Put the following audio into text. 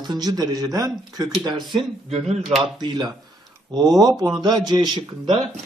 6. dereceden kökü dersin gönül rahatlığıyla. Hop, onu da C şıkkında.